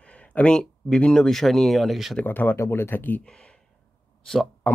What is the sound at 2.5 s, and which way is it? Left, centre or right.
Speech, left.